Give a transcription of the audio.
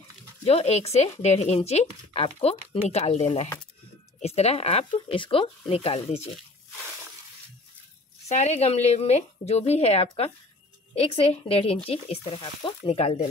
जो 1 से 1.5 इंची आपको निकाल देना है। इस तरह आप इसको निकाल दीजिए। सारे गमले में जो भी है आपका 1 से 1.5 इंची इस तरह आपको निकाल देना।